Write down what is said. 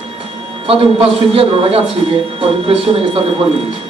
Fate un passo indietro ragazzi che ho l'impressione che state fuori luce.